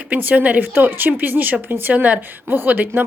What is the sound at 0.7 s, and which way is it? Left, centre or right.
A woman's voice, right.